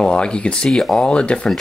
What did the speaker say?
You can see all the different